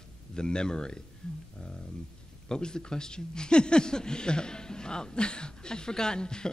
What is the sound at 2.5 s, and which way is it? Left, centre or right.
A man's voice, centre.